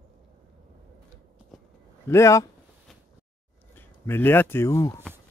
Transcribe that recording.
Léa? Mais Léa, t'es où?